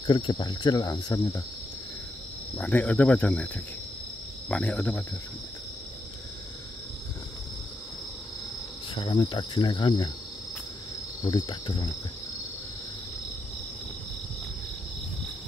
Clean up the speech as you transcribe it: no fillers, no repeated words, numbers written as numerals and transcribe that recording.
그렇게 밝지를 않습니다. 많이 어두워졌네, 저기. 많이 어두워졌습니다. 사람이 딱 지나가면 불이 딱 들어오는 거예요.